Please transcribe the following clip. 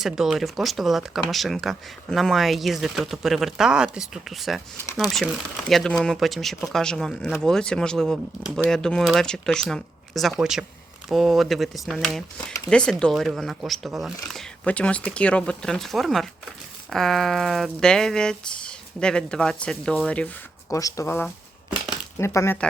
Доларів коштувала така машинка. Вона має їздити, ото перевертатись тут усе. Ну, в общем, я думаю, ми потім ще покажемо на вулиці, можливо, бо я думаю, Левчик точно захоче подивитись на неї. 10 доларів вона коштувала. Потім ось такий робот-трансформер 9, 9,20 доларів коштувала. Не пам'ятаю.